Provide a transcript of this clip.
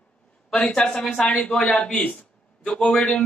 परीक्षा समय सारणी 2020 जो कोविड।